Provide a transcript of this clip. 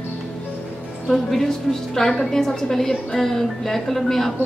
तो video start करते हैं। सबसे पहले ये ब्लैक कलर में आपको।